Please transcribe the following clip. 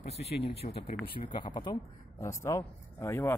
Просвещения или чего-то при большевиках, а потом стал его.